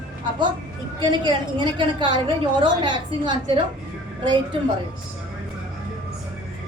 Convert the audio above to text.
അപ്പോൾ ഇങ്ങനെയൊക്കെയാണ് കാര്യങ്ങൾ. ഇനി ഓരോ മാക്സിം കാണിച്ചു തരും, റേറ്റും പറയും.